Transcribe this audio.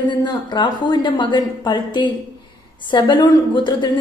നിന്ന് റാഫുവിന്റെ മകൻ പൽത്തി, സെബുലൂൺ ഗോത്രത്തിൽ.